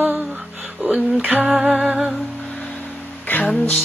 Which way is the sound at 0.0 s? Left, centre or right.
Right.